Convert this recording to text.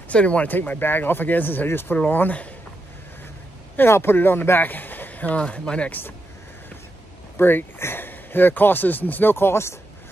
So I didn't want to take my bag off again since I just put it on. And I'll put it on the back my next break. The cost is, it's no cost.